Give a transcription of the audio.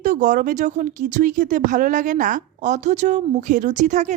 তো গরমে যখন কিছুই খেতে ভালো লাগে না, অথচ মুখে রুচি থাকে।